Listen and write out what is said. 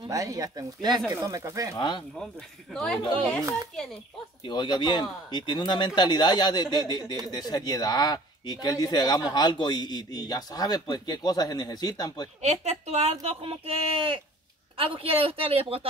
Vaya, ya está en usted que tome café. Ah. No es mujer, tiene esposa. Sí, oiga bien, y tiene una mentalidad ya de seriedad. Y que él dice, hagamos algo y ya sabe, pues, qué cosas se necesitan, pues. Este Estuardo como que algo quiere de usted, porque está